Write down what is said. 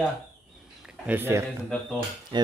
Es cierto. Encender todo.